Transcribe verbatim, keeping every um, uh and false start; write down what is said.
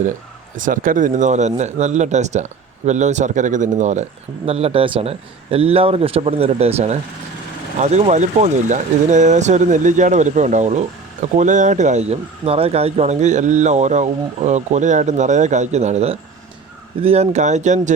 ശർക്കര തിന്നുന്ന പോലെ തന്നെ നല്ല ടേസ്റ്റാണ്. വെല്ലവും ശർക്കരയൊക്കെ തിന്നുന്ന പോലെ നല്ല ടേസ്റ്റാണ്. എല്ലാവർക്കും ഇഷ്ടപ്പെടുന്ന ഒരു ടേസ്റ്റാണ്. അധികം വലിപ്പമൊന്നുമില്ല. ഇതിന് ഏകദേശം ഒരു നെല്ലിക്കയുടെ വലിപ്പമേ ഉണ്ടാവുള്ളൂ. കുലയായിട്ട് കായ്ക്കും. നിറയെ കായ്ക്കുവാണെങ്കിൽ എല്ലാം ഓരോ കുലയായിട്ട് നിറയെ കായ്ക്കുന്നതാണിത്. ഇത് ഞാൻ കായ്ക്കാൻ.